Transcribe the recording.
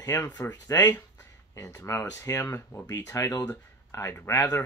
Hymn for today, and tomorrow's hymn will be titled, I'd Rather.